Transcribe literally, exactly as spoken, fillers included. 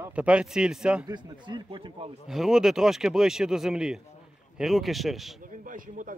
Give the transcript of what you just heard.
Тепер цілься. Десь на ціль, потім палець. Груди трошки ближче до землі. І руки ширше.